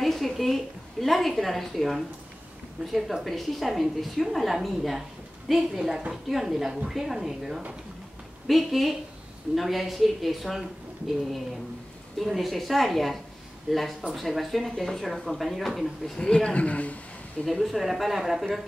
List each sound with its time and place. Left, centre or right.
0.0 s a woman's voice: centre
12.2 s speech: centre
16.2 s a man's voice: centre
17.5 s speech: centre